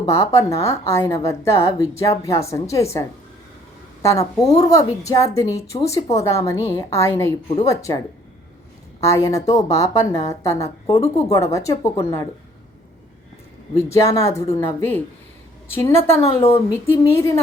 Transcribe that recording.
బాపన్న ఆయన వద్ద విద్యాభ్యాసం చేశాడు. తన పూర్వ విద్యార్థిని చూసిపోదామని ఆయన ఇప్పుడు వచ్చాడు. ఆయనతో బాపన్న తన కొడుకు గొడవ చెప్పుకున్నాడు. విద్యానాథుడు నవ్వి, చిన్నతనంలో మితిమీరిన